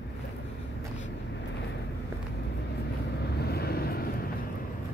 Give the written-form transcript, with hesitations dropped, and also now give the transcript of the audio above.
(no speech)